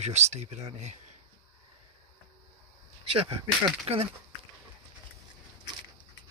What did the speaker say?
You're stupid, aren't you? Sherpa, which one? Go on then.